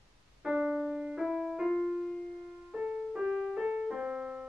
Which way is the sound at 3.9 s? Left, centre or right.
Centre.